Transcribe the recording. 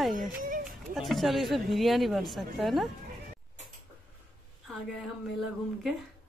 अच्छा चलो, इसमें बिरयानी बन सकता है ना। आ गए हम मेला घूम के।